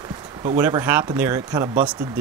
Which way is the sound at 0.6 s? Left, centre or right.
Centre.